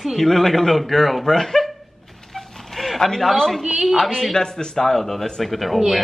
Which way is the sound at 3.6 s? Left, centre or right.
Centre.